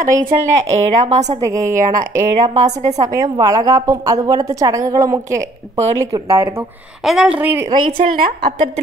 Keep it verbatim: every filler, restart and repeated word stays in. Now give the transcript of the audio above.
റേച്ചലിന് ഏഴാം മാസം തികയുകയാണ്. ഏഴാം മാസത്തിന്റെ സമയം വളകാപ്പും അതുപോലത്തെ ചടങ്ങുകളുമൊക്കെ പേർലിക്കുണ്ടായിരുന്നു. എന്നാൽ റേച്ചലിന് അത്തരത്തിൽ.